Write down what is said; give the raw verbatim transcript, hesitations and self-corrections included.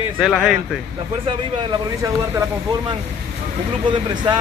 De la gente. La Fuerza Viva de la provincia de Duarte la conforman un grupo de empresarios.